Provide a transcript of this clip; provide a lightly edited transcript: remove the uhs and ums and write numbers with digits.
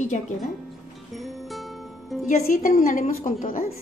Y ya queda. Y así terminaremos con todas.